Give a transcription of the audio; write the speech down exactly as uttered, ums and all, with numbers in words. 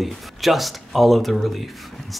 Just all of the relief.